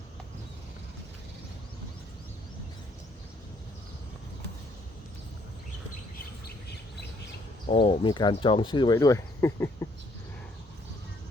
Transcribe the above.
โอ้ มีการจองชื่อไว้ด้วย